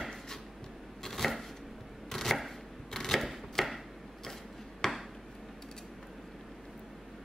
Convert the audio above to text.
(no speech)